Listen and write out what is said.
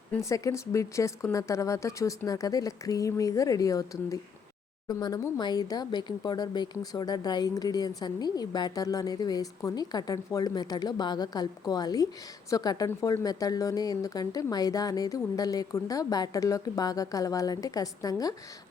10 seconds beat చేసుకున్న తర్వాత చూస్తున్నారు కదా, ఇలా క్రీమీగా రెడీ అవుతుంది. ఇప్పుడు మనము మైదా, baking powder, baking soda, dry ingredients అన్నీ ఈ బ్యాటర్లో అనేది వేసుకొని cut and fold మెథడ్లో బాగా కలుపుకోవాలి. So cut and fold మెథడ్లోనే ఎందుకంటే మైదా అనేది ఉండలేకుండా బ్యాటర్లోకి బాగా కలవాలంటే ఖచ్చితంగా.